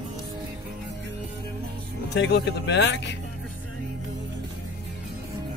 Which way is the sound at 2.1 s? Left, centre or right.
Left.